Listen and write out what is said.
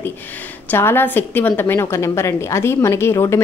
చాలా శక్తివంతమైన ఒక నెంబర్ అండి. అది మనకి రోడ్డు మీద.